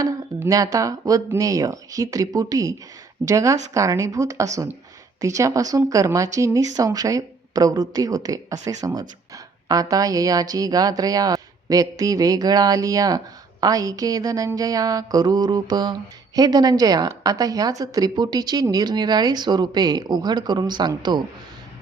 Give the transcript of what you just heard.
ज्ञाता व ज्ञेय ही त्रिपुटी जगास कारणीभूत असून तिच्यापासून कर्माची निःसंशय प्रवृत्ती होते असे समज. आता ययाची गात्रया व्यक्ती वेगळालिया आईके धनंजया करू रूप. हे धनंजया, आता ह्याच त्रिपुटीची निरनिराळी स्वरूपे उघड करून सांगतो.